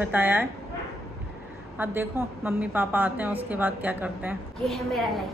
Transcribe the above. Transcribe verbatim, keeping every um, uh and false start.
बताया है। अब देखो मम्मी पापा आते हैं उसके बाद क्या करते हैं। ये है मेरा लाइफ।